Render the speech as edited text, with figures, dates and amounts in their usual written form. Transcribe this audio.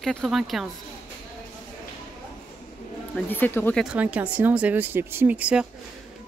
95. 17,95 €. Sinon, vous avez aussi les petits mixeurs.